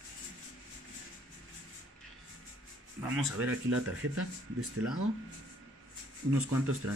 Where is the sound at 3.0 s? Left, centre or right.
Centre.